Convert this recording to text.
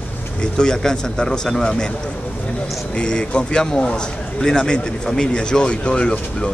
Estoy acá en Santa Rosa nuevamente. Confiamos plenamente, mi familia, yo y todos los